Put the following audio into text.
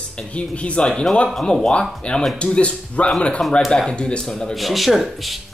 And he's like, you know what? I'm gonna walk and I'm gonna do this. I'm gonna come right back and do this to another girl. She should.